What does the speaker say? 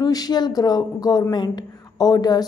Crucial government orders.